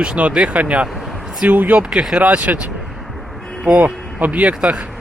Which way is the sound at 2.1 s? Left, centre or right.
Right.